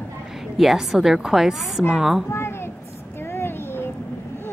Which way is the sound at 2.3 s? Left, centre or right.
Left.